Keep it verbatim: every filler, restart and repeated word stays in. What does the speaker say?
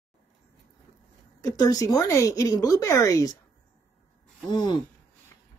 Good Thursday morning, eating blueberries. Mmm.